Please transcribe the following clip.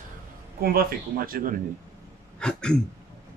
Cum va fi cu macedonenii?